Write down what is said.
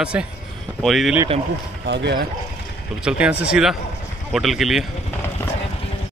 से। और ये दिल्ली टेम्पू आ गया है, तो चलते हैं यहाँ से सीधा होटल के लिए।